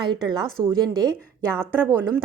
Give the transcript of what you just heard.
ആയിട്ടുള്ള സൂര്യന്റെ യാത്ര പോലും.